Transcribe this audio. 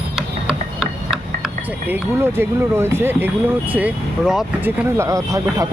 আচ্ছা, এগুলো যেগুলো রয়েছে এগুলো হচ্ছে রথ যেখানে থাকবে ঠাকুর।